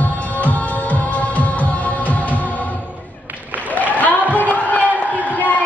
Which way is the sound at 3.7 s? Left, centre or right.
Left.